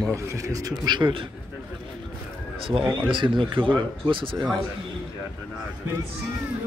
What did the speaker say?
Mal richtiges Typenschild. Das ist aber auch alles hier in der Kyrill USSR.